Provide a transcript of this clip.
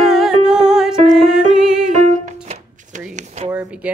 Cannot marry you. 2, 3, 4, begin.